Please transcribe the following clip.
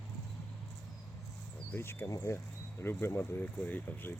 Водичка моя любима, до якої я вже.